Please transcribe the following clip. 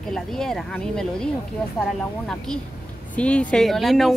Que la diera. A mí me lo dijo que iba a estar a la 1 aquí. Sí, se vino.